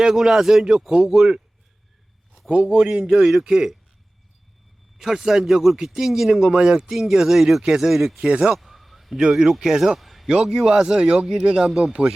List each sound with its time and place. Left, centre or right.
0.0 s speech: centre
2.5 s speech: centre
4.9 s speech: centre
8.2 s speech: right
8.5 s a sound: centre
9.3 s speech: centre
10.0 s a sound: centre
10.2 s speech: centre